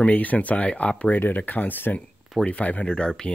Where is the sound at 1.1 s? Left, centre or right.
Left.